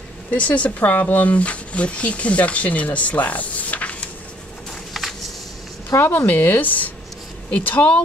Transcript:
This is a problem with heat conduction in a slab. The problem is a tall